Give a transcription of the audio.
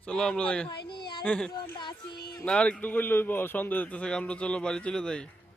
চলো আমরা যাই। হয়নি, আর একটু আমরা আছি। না, আর একটু কইলে হইব, সন্ধ্যা যেতেছে, আমরা চলো বাড়ি চলে যাই।